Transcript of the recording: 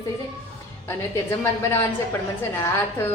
થઈ જાય. અને અત્યારે જમવાનું બનાવવાનું છે, પણ મને છે ને હાથ.